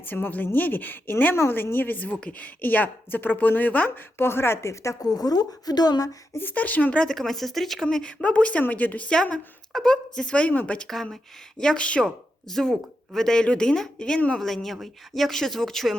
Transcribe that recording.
Мовленнєві і немовленнєві звуки. І я запропоную вам пограти в таку гру вдома зі старшими братиками, сестричками, бабусями, дідусями або зі своїми батьками. Якщо звук видає людина, він мовленнєвий. Якщо звук чує